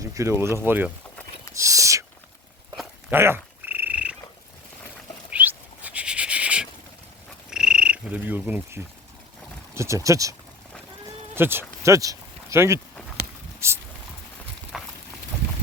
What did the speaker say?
Bizim köyde olacak var ya. Ya ya. Öyle bir yorgunum ki. Çıç çıç. Çıç çıç. Sen git.